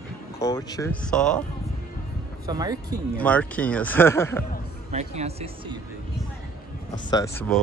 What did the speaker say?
Coach só. Só marquinha. Marquinhas. Marquinhas acessíveis. Accessible.